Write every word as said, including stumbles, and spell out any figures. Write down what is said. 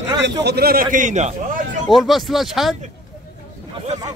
الخضرة راه كاينه. والبصله شحال؟